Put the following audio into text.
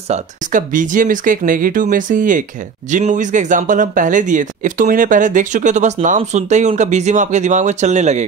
साथ। इसका बीजीएम इसका एक नेगेटिव में से ही एक है। जिन मूवीज का एग्जाम्पल हम पहले दिए थे, इफ तुम इन्हें पहले देख चुके हो तो बस नाम सुनते ही उनका बीजीएम आपके दिमाग में चलने लगेगा।